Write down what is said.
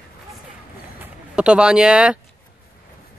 Gotowanie.